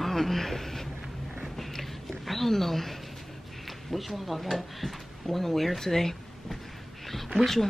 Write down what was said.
I don't know which ones I want to wear today. Which one?